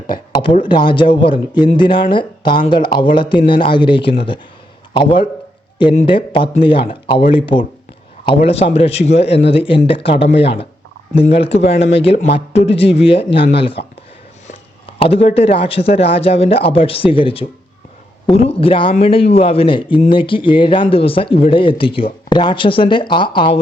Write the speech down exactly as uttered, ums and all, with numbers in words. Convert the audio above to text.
അപ്പോൾ രാജാവ് പറഞ്ഞു, എന്തിനാണ് താങ്കൾ അവളെ തിന്നാൻ ആഗ്രഹിക്കുന്നത്? അവൾ എൻ്റെ പത്നിയാണ്. അവളിപ്പോൾ അവളെ സംരക്ഷിക്കുക എന്നത് എൻ്റെ കടമയാണ്. നിങ്ങൾക്ക് വേണമെങ്കിൽ മറ്റൊരു ജീവിയെ ഞാൻ നൽകാം. അതുകേട്ട് രാക്ഷസ രാജാവിൻ്റെ അപേക്ഷ സ്വീകരിച്ചു. ഒരു ഗ്രാമീണ യുവാവിനെ ഇന്നേക്ക് ഏഴാം ദിവസം ഇവിടെ എത്തിക്കുക. രാക്ഷസന്റെ ആ.